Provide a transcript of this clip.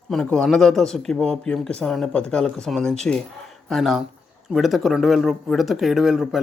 మనకు అన్నదాత సుఖీభవ, పిఎం కిసాన్ అనే పథకాలకు సంబంధించి ఆయన విడతకు 2000 విడతకు 7,000 రూపాయలు.